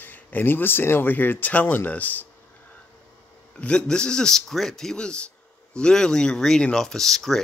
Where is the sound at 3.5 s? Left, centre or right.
Centre.